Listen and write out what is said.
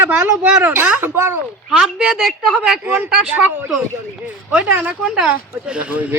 ভালো বড় না? বড়। হাত দিয়ে দেখতে হবে কোনটা শক্ত, ওইটা না কোনটা?